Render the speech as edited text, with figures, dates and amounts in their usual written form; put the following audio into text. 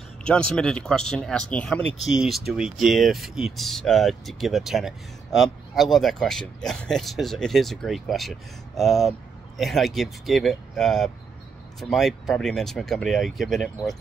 John submitted a question asking how many keys do we give each to give a tenant? I love that question. It is a great question. And I gave it, for my property management company, I've given it more.